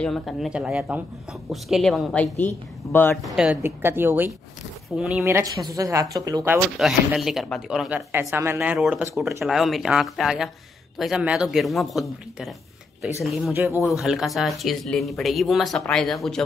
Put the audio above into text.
जो मैं करने चला जाता हूँ उसके लिए मंगवाई थी, बट दिक्कत ये हो गई फ़ोन ही मेरा 600 से 700 किलो का है, वो हैंडल नहीं कर पाती। और अगर ऐसा मैंने रोड पर स्कूटर चलाया और मेरी आँख पे आ गया तो ऐसा मैं तो गिरूंगा बहुत बुरी तरह। तो इसलिए मुझे वो हल्का सा चीज़ लेनी पड़ेगी। वो मैं सरप्राइज़ है, वो जब।